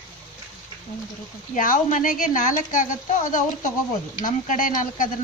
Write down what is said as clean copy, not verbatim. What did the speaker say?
ಯಾವ ಮನೆಗೆ ನಾಲ್ಕಾಗತ್ತೋ ಅದು ಅವ್ರು ತಗೋಬೋದು. ನಮ್ಮ ಕಡೆ ನಾಲ್ಕಾದ್ರೆ.